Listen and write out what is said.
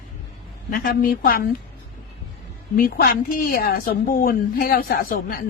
นะคะมีความที่สมบูรณ์ให้เราสะสมนะ